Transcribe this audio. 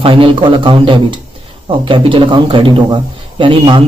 Final call account debit और capital account credit होगा, यानी मांग।